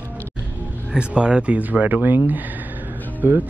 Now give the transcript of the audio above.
I spotted these Red Wing boots.